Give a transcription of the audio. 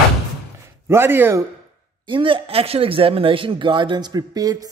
Radio, in the actual examination guidelines prepared